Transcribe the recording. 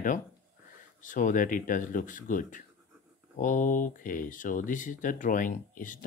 So that it does looks good. Okay, so this is the drawing is done.